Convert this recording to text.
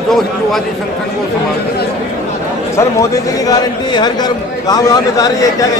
जो हिंदूवादी संगठन को संभालते हैं। सर, मोदी जी की गारंटी हर घर गांव गांव में जा रही है, क्या?